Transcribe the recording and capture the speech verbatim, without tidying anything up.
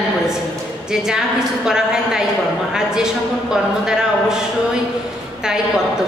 করেছি যে যা কিছু করা হয় তাই কর্ম, আর যে সকল কর্ম দ্বারা অবশ্যই তাই কর্তব্য।